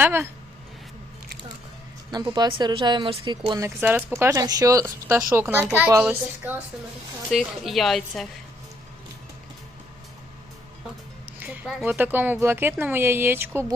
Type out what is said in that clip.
Так. Нам попався рожевий морський коник. Зараз покажемо, що з пташок нам попалось в цих яйцях. Тепер В такому блакитному яєчку.